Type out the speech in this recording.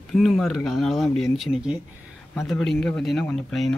பின்னு மாதிரி இருக்குது, அதனால தான் அப்படி இருந்துச்சு இன்றைக்கி. மற்றபடி இங்கே பார்த்தீங்கன்னா கொஞ்சம் ப்ளைனாக.